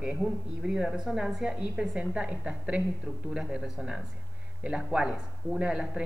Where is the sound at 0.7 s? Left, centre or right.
Centre.